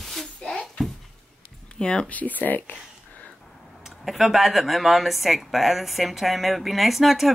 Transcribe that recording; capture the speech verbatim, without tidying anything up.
She's sick? Yep, she's sick. I feel bad that my mom is sick, but at the same time, it would be nice not to have